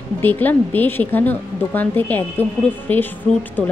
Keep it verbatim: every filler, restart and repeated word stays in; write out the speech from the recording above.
দেখলাম বেশ এখানে দোকান থেকে একদম পুরো ফ্রেশ ফ্রুট তোলা।